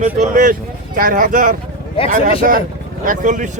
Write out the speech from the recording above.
40, 4000, 4000, 41।